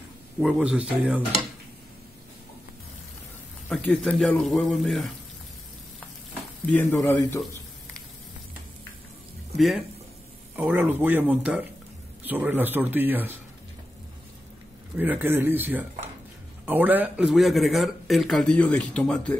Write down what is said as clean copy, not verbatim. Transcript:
Huevos estrellados. Aquí están ya los huevos, mira. Bien doraditos. Bien, ahora los voy a montar sobre las tortillas. Mira qué delicia. Ahora les voy a agregar el caldillo de jitomate.